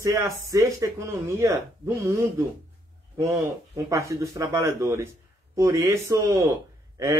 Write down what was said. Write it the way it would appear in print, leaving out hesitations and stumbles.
Ser a sexta economia do mundo com o Partido dos Trabalhadores. Por isso,